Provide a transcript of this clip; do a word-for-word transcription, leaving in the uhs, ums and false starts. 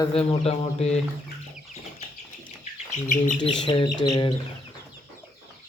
মোটামুটি দুইটি সেটের।